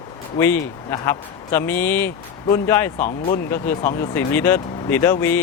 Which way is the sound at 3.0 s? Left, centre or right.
Left.